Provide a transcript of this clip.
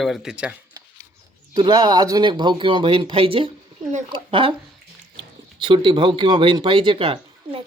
वरतीच्या. तुला अजून एक भाऊ किंवा बहीण पाहिजे? नको. हा, छोटी भाऊ किंवा बहीण पाहिजे का? नको.